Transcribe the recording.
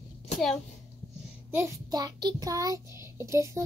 So, this jacket, guys, this.